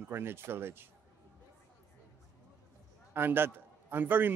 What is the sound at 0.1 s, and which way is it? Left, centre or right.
Speech, right.